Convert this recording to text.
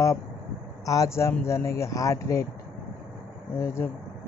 आज हम जानेंगे हार्ट रेट। जब।